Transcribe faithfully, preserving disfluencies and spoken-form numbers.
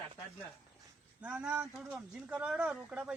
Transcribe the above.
રાખતા જ ના. ના ના, થોડું સમજીને કરો હેડો, રોકડા પૈસા.